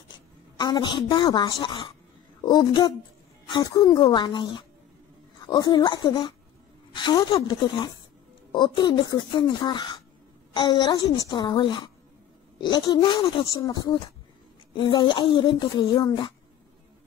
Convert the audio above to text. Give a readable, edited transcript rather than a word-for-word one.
أنا بحبها وبعشقها وبجد هتكون جوه عينيا. وفي الوقت ده حياة كانت بتجهز وبتلبس فستان الفرح اللي راشد اشتراه لها، لكنها ما كانتش مبسوطة زي أي بنت في اليوم ده.